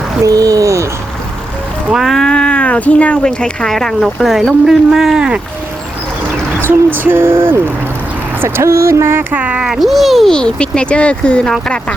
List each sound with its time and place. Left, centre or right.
0.3 s speech: right
1.9 s speech: centre
6.6 s speech: right
9.3 s speech: centre